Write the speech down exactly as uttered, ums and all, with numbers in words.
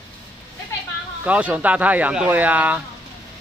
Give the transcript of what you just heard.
高雄大太阳，对啊。